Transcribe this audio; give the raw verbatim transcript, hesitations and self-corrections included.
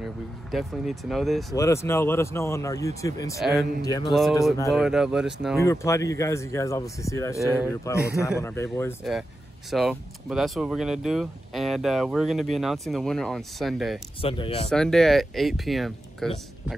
We definitely need to know this. Let us know. Let us know on our YouTube, Instagram, D M us. It doesn't matter. Blow, blow it up. Let us know. We reply to you guys. You guys obviously see that shit. Yeah. We reply all the time on our Bay Boys. Yeah. So, but that's what we're gonna do, and uh, we're gonna be announcing the winner on Sunday. Sunday, yeah. Sunday at eight P M Because I